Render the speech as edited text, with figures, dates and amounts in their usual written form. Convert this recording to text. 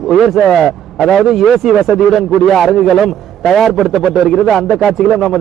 அதாவது ஏசி வசதியுடன் கூடிய அரங்குகளும் தயார்படுத்தப்பட்டு வருகிறது. அந்த காட்சிகளும் நமது